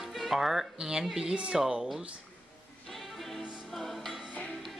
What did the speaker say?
R&B Souls.